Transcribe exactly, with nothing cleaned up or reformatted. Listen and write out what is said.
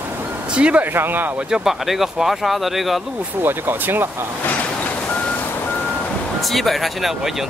基本上啊，我就把这个华沙的这个路数啊就搞清了啊。基本上现在我已经。